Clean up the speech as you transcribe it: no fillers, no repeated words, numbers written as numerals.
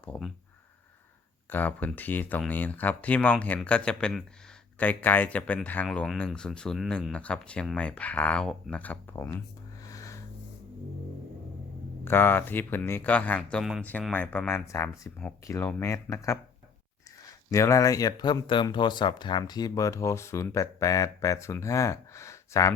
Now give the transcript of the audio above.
ผม ก็พื้นที่ตรงนี้นะครับ ที่มองเห็นก็จะเป็น ไกลๆจะเป็นทางหลวง 1001 นะครับ เชียงใหม่พร้าวนะครับผม ก็ที่พื้นนี้ก็ห่างตัวเมืองเชียงใหม่ประมาณ 36 กิโลเมตรนะครับ เดี๋ยวรายละเอียดเพิ่มเติมโทรสอบถามที่เบอร์โทร 088 805 3